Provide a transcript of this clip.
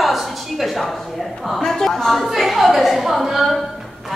到17个小节哈。那好，最后的时候呢。